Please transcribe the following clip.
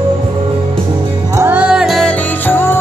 ಬಾಳಲಿ.